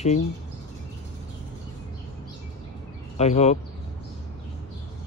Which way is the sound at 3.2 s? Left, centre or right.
Centre.